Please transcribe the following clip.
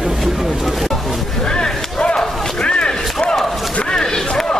Кличко! Кличко!